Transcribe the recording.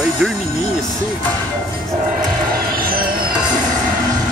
Deux mini ici.